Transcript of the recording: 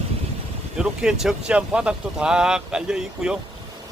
이렇게 적재함 바닥도 다 깔려 있고요.